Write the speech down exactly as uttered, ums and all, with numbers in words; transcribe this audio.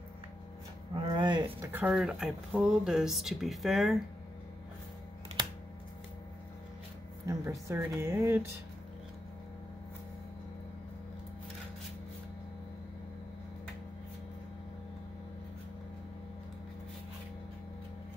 All right, the card I pulled is To Be Fair, number thirty-eight.